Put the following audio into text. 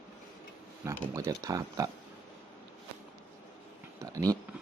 นะผมก็จะทาบตัด อันนี้